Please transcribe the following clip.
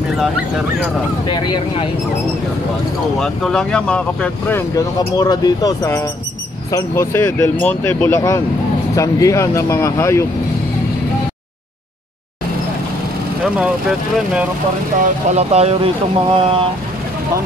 May lahing terrier ah. Terrier nga yun. Oo, yan. 1-2. 1-2 lang yan mga kapet friend. Ganun kamura dito sa San Jose del Monte, Bulacan. Sanggian ng mga hayop. Kaya mga kapet friend, meron pa rin pala tayo rito mga